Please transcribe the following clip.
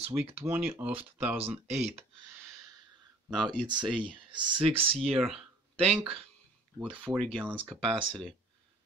It's week 20 of 2008. Now it's a 6-year tank with 40 gallons capacity.